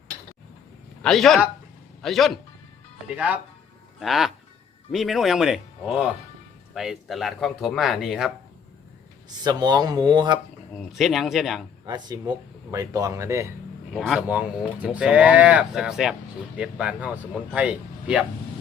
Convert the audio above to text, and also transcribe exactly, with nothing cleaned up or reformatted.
อาทิชนอาทิชน สวัสดีครับ นะมีเมนูหยังมื้อนี้ โอ้ไปตลาดคลองถมมานี่ครับ สมองหมูครับ อืมเส้นหยังเส้นหยัง อาชิมกใบตองนะเด้มกสมองหมู หมกสมอง แซ่บๆนะครับ แซ่บ สูตรเด็ดบ้านเฮาสมุนไพรเพียบ